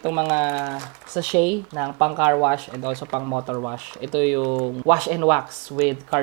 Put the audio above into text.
Itong mga sachet ng pang car wash and also pang motor wash. Ito yung wash and wax with car.